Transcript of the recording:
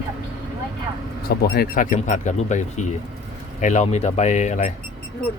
ขับขี่ด้วยค่ะ เขาบอกให้คาดเข็มขัดกับรูปใบขับขี่ ไอเรามีแต่ใบอะไร หลุด